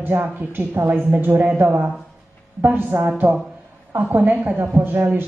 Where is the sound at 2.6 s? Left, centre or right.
Right.